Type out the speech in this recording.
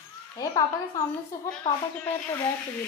ए पापा के सामने से हट, पापा के पैर पे बैठ के भी।